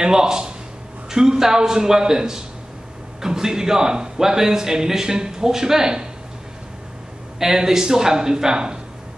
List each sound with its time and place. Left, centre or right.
0.0 s a man's voice: centre
7.3 s a man's voice: centre